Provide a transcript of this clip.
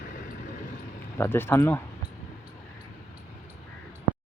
રાજસ્થાનનો.